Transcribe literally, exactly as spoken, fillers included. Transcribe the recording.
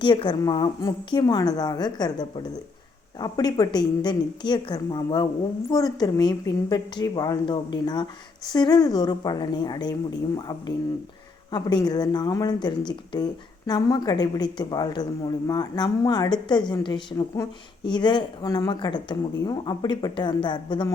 நித்திய கர்மா முக்கியமானதாக கருதப்படுது. அப்படிப்பட்ட இந்த நித்திய கர்மாவை ஒவ்வொருத்தருமே பின்பற்றி வாழ்ந்தோம் அப்படின்னா சிறந்ததொரு பலனை அடைய முடியும் அப்படின்னு அப்படிங்கிறத நாமளும் தெரிஞ்சுக்கிட்டு நம்ம கடைபிடித்து வாழ்கிறது மூலிமா நம்ம அடுத்த ஜென்ரேஷனுக்கும் இதை நம்ம கடத்த முடியும். அப்படிப்பட்ட அந்த அற்புதமான.